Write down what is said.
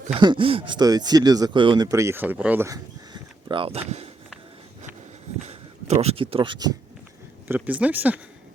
З тою ціллю, з якою вони приїхали, правда? Правда. Трошки-трошки припізнився.